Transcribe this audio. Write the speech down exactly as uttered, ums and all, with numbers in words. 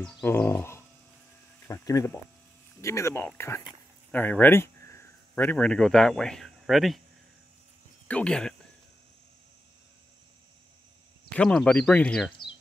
Oh. Come on, give me the ball. Give me the ball. Come on. All right, ready? Ready? We're gonna go that way. Ready? Go get it. Come on, buddy, bring it here.